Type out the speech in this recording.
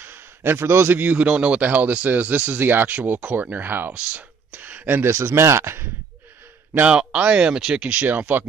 And for those of you who don't know what the hell this is, this is the actual Cortner house. And this is Matt. Now, I am a chicken shit on fucking